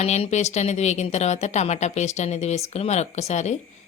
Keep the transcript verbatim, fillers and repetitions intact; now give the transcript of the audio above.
Onion paste అనేది వేగిన తర్వాత టమాటా పేస్ట్ అనేది వేసుకుని మరొక్కసారి.